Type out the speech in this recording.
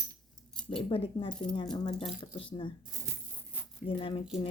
Ibalik natin yan. O madam, tapos na. Hindi namin.